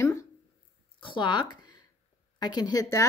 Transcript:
Clock. I can hit that.